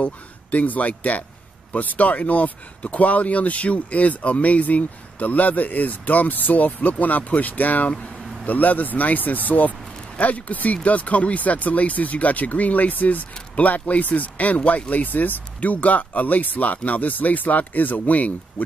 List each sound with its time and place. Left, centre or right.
0.0 s speech: left